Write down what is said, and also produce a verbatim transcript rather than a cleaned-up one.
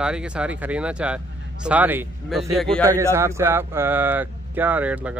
सारी की सारी खरीदना चाहे तो सारी तो फी पुट्ठा के हिसाब से आप आ, क्या रेट लगा?